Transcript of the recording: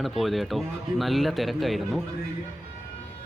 പോയത് കേട്ടോ. നല്ല തിരക്കായിരുന്നു.